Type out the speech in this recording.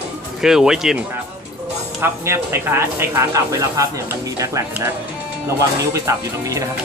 คือไว้กิน ครับ พับแงบไอ้ขากลับเวลาพับเนี่ยมันมี backlash นะ ระวังนิ้วไปสับอยู่ตรงนี้นะ